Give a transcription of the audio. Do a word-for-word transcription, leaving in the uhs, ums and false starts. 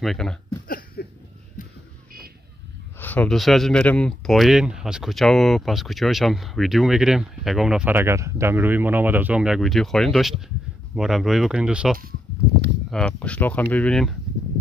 می‌کنه. خب دوستان عزیز، می‌ریم پایین، از کوچه و پس کوچه هاش هم ویدیو می‌گیریم. یگام نفر اگر دم روی من آمد، از هم یک ویدیو خواهیم داشت. ما را همراهی بکنین دوستا. قشلاق هم ببینین.